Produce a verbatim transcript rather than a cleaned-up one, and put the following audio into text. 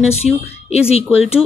U is equal to.